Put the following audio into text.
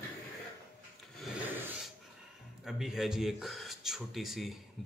अभी है जी एक छोटी सी।